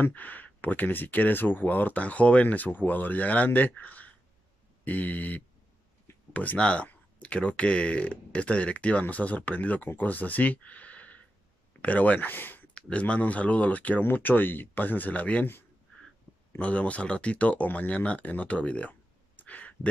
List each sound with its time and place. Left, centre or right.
0.0 s speech: left
12.7 s speech: centre
16.5 s speech: left